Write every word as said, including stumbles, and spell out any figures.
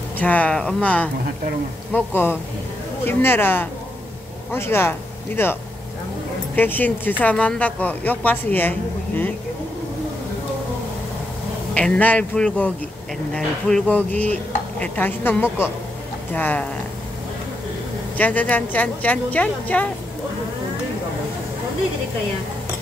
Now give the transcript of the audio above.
자, 엄마 먹고 힘내라. 홍씨가 믿어. 백신 주사 맞는다고 욕 봤어 얘. 응? 옛날 불고기, 옛날 불고기. 당신도 먹고. 자, 짜자잔 짠 짠 짠 짠. 돈 드릴까요?